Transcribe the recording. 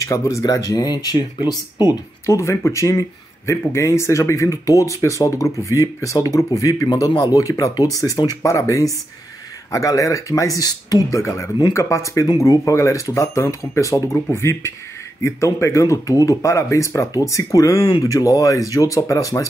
Indicadores gradiente, pelos tudo. Tudo vem pro time, vem pro game. Seja bem-vindo todos, pessoal do Grupo VIP, mandando um alô aqui para todos, vocês estão de parabéns. A galera que mais estuda, galera. Nunca participei de um grupo, a galera estudar tanto como o pessoal do Grupo VIP. E estão pegando tudo, parabéns para todos, se curando de loss, de outros operacionais.